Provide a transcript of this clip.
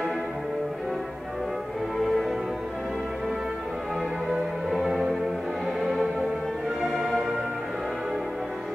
(no speech)